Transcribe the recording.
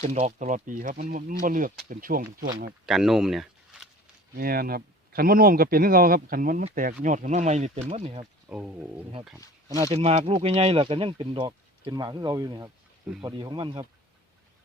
เป็นดอกตลอดปีครับ มันบ่เลือกเป็นช่วงเป็นช่วงครับ การโน้มเนี่ย แม่นครับคันว่าน่วมก็เป็นคือเราครับคันมันแตกยอดขึ้นมาใหม่นี่เป็นหมดนี่ครับ โอ้ ครับ ครับ ขนาดเป็นหมากลูกใหญ่ๆแล้วก็ยังเป็นดอกเป็นหมากคือเราอยู่นี่ครับคือพอดีของมันครับ